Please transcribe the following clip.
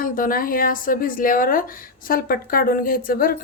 घालतो ना, हे असं भिजल्यावर सालपट काढून घ्यायचं बरं.